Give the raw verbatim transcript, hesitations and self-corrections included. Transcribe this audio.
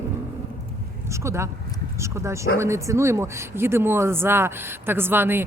Шкода. Шкода, що ми не цінуємо, їдемо за так званий.